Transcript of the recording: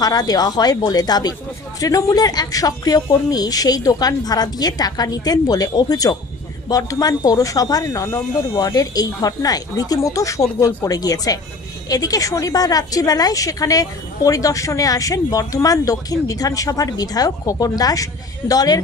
ভাড়া দেওয়া হয় বলে দাবি। তৃণমূলের এক সক্রিয় কর্মী সেই দোকান ভাড়া দিয়ে টাকা নিতেন বলে অভিযোগ। বর্ধমান পৌরসভার ৯ নম্বর ওয়ার্ডের এই ঘটনায় রীতিমতো শোরগোল পড়ে গিয়েছে। এদিকে শনিবার রাত্রিবেলায় সেখানে পরিদর্শনে আসেন বর্ধমান দক্ষিণ বিধানসভার বিধায়ক খোকন দাস, দলের।